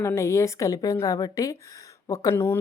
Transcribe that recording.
మనం నెయ్యి వేసి కలిపాం కాబట్టి ఒక నూనె.